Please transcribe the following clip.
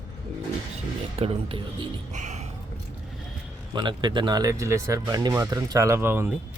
ఎక్కడ ఉంటాయో దీని మనకు పెద్ద నాలెడ్జ్ లేదు సార్. బండి మాత్రం చాలా బాగుంది.